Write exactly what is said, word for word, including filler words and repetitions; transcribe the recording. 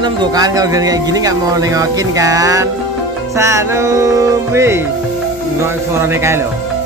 Tuh kan kalau kayak gini nggak mau nengokin kan. Sanum, wih, nggak suaranya kayak lo.